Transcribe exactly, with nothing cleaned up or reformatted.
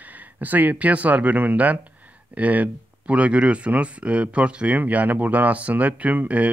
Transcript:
Mesela piyasalar bölümünden e, burada görüyorsunuz e, portföyüm, yani buradan aslında tüm e,